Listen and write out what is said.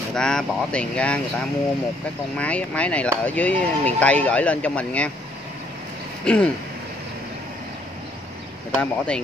Người ta bỏ tiền ra, người ta mua một cái con máy. Máy này là ở dưới miền Tây gửi lên cho mình nha. Người ta bỏ tiền.